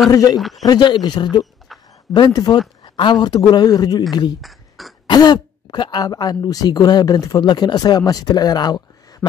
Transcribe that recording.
Raja i gashay, rajo Brentford caawa horta goolahayadu rajo i geliyey, cadaab ka caabcaan lagu siiyey goolahaya Brentford, laakiin asagaa Man City la ciyaar caawa.